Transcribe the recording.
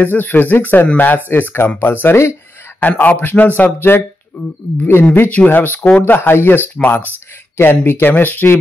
Physics and maths is compulsory. An optional subject in which you have scored the highest marks can be chemistry,